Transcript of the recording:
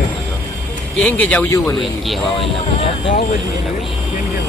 କେନ୍କେ ଯାଉଛୁ ବୋଲେ? ଏତ୍କି ହେବା ବୋଇଲା ପୂଜା, ନାଇଁ ବୋଇଲା।